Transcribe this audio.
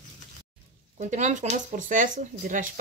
Continuamos com o nosso processo de raspar.